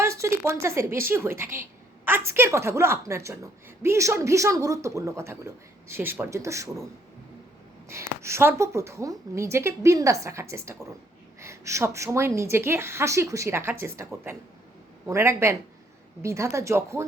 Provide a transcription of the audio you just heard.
বয়স যদি 50-এর বেশি হয়ে থাকে, আজকের কথাগুলো আপনার জন্য ভীষণ ভীষণ গুরুত্বপূর্ণ। কথাগুলো শেষ পর্যন্ত শুনুন। সর্বপ্রথম নিজেকে বিন্দাস রাখার চেষ্টা করুন। সবসময় নিজেকে হাসি খুশি রাখার চেষ্টা করবেন। মনে রাখবেন, বিধাতা যখন